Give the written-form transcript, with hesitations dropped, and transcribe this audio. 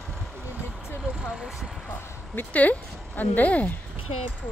이 밑으로 가고 싶어. 밑에? 안 돼. 개.